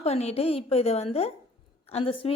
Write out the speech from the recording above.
பண்ணிவிட்டு இப்போ இதை வந்து அந்த